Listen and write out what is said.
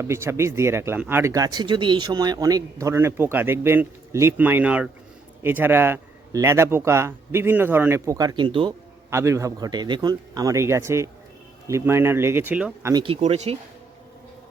26-26 দিয়ে রাখলাম। আর গাছে যদি এই সময় অনেক ধরনের পোকা দেখবেন, লিফ মাইনার, এছাড়া লেদা পোকা, বিভিন্ন ধরনের পোকার কিন্তু আবির্ভাব ঘটে। দেখুন আমার এই গাছে লিফ মাইনার লেগেছিল, আমি কি করেছি,